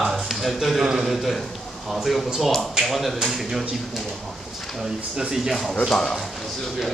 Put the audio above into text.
哎，对对对对对，好，这个不错啊，台湾的人权又进步了哈，这是一件好事。打了。